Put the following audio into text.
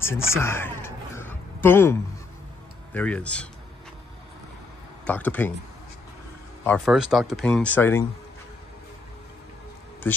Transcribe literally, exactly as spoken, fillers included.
It's inside. Boom. There he is. Doctor Payne. Our first Doctor Payne sighting. This